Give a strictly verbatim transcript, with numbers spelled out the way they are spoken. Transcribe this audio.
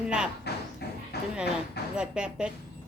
ลาบ กินอะไรเลือดแป๊ะเป็ด